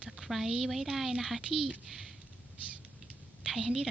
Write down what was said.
Subscribe ไว้ได้นะคะที่ thaihandy.